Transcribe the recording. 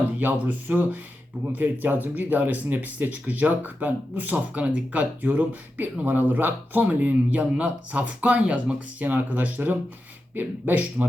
Yavrusu bugün Ferit Yardımcı idaresinde piste çıkacak. Ben bu safkana dikkat diyorum. 1 numaralı Rock Family'nin yanına safkan yazmak isteyen arkadaşlarım 5 numara.